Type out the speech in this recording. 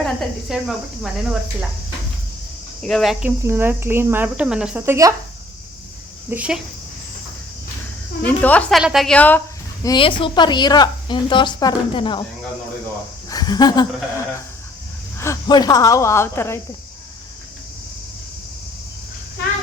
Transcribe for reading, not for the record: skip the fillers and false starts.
ಅಂತ ಡಿಸೈಡ್ ಮಾಡ್ಬಿಟ್ಟು ಮನೆನೂ ಒರ್ಸಿಲ್ಲ. ಈಗ vacuum cleaner clean ಮಾಡಿಬಿಟ್ಟು ಮನೆ ಒರ್ಸ. ತೆಗಿಯೋ ದೀಕ್ಷೆ, ನೀನು ತೋರ್ಸಲ್ಲ, ತೆಗಿಯೋ. ನೀ ಸೂಪರ್ ಹೀರೋ, ನೀನು ತೋರಿಸ್ಬಾರ್ದಂತೆ ನಾವು. ಹೆಂಗದ್ ನೋಡಿದು. ನೋಡ, ಹಾವು ಹಾವು ಥರ ಐತೆ.